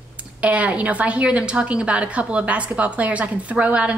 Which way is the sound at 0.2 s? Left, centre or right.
Centre.